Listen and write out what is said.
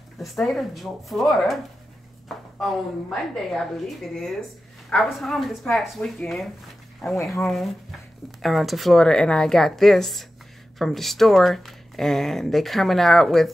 The state of Florida, on Monday, I believe it is. I was home this past weekend. I went home to Florida and I got this from the store, and they coming out with